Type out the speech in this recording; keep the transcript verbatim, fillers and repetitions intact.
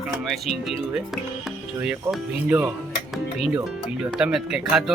Matching કર્યું છે. જોઈએ કો ભીંડો ભીંડો ભીંડો. તમે જ કઈ ખાધો.